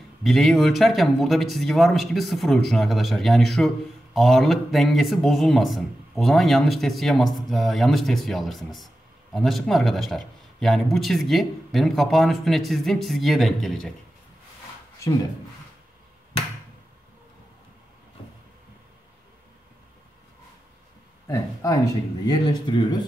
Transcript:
Bileği ölçerken burada bir çizgi varmış gibi sıfır ölçün arkadaşlar. Yani şu ağırlık dengesi bozulmasın. O zaman yanlış tesviye alırsınız. Anlaştık mı arkadaşlar? Yani bu çizgi benim kapağın üstüne çizdiğim çizgiye denk gelecek. Şimdi evet, aynı şekilde yerleştiriyoruz.